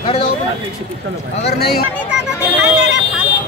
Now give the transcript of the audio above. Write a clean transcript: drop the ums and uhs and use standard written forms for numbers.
अगर नहीं।